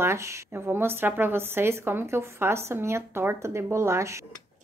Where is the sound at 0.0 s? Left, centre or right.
Centre.